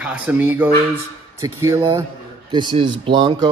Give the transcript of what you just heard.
Casamigos tequila. This is Blanco.